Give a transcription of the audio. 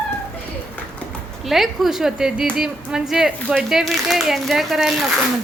लय खुश होते दीदी, म्हणजे बर्थडे बिड्डे एन्जॉय करायला नको.